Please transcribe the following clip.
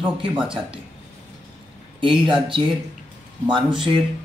বাঁচাতে, এই রাজ্যের মানুষের।